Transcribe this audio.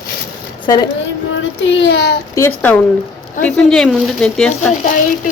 సరే, తీస్తా ఉండు. టిఫిన్ చేయి ముందు, నేను తీస్తా.